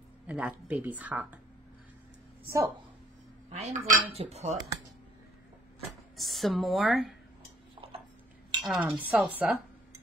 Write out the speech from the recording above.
And that baby's hot. So I am going to put some more salsa.